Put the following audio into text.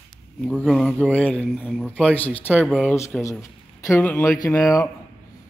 We're going to go ahead and replace these turbos because there's coolant leaking out.